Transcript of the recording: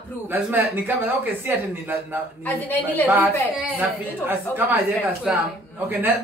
Lazima ni kama, okay, si ati ni As in, ile but respect. Na feel, kama hajaweka stamp, okay.